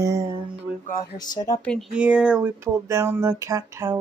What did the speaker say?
And we've got her set up in here. We pulled down the cat tower.